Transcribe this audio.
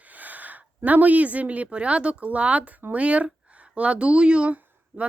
На моїй землі порядок, лад, мир, ладую.